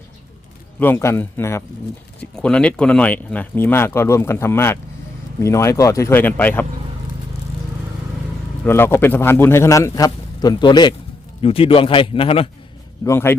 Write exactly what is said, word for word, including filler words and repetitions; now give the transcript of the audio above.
ร่วมกันนะครับ คนละนิดคนละหน่อยนะมีมากก็ร่วมกันทำมาก มีน้อยก็ช่วยๆกันไปครับ ส่วนเราก็เป็นสะพานบุญให้เท่านั้นครับ ส่วนตัวเลขอยู่ที่ดวงใครนะครับนะ ดวงใคร